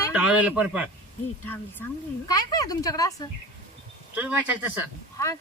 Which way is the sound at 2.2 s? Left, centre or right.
Centre.